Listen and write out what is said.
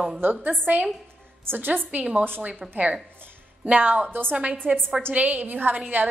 Don't look the same. So just be emotionally prepared. Now, those are my tips for today. If you have any other